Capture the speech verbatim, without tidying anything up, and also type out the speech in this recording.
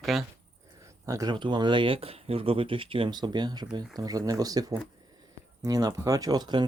Także tu mam lejek, już go wyczyściłem sobie, żeby tam żadnego syfu nie napchać. Odkręcam.